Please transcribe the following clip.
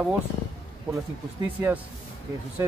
Voz por las injusticias que suceden.